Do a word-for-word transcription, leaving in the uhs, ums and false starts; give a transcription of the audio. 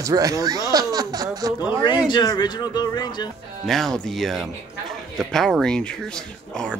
That's right. Go, go! Go, go, Go Ranger! Original Go Ranger! Now the um, the Power Rangers are